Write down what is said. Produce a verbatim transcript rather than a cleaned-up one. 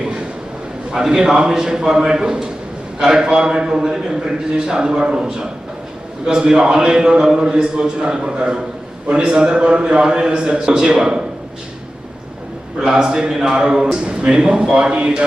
అందుకే nomination format correct format లో ఉన్నది మేము ప్రింట్ చేసి అందుబాటులో ఉంచాం. Because మీరు ఆన్లైన్ లో డౌన్లోడ్ చేసుకోవచ్చు అని అనుకుంటారు. కొన్ని సందర్భాల్లో మీరు ఆన్లైన్ లో సెర్చ్ వచ్చేవాళ్ళు. ఇప్పుడు లాస్ట్ టైం నేను ఆరో minimum forty eight.